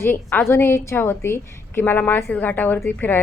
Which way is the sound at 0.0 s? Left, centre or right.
Left.